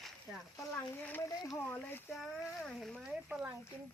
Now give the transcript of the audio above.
จ้ะฝรั่งยังไม่ได้ห่อเลยจ้า เห็นไหมฝรั่งกิน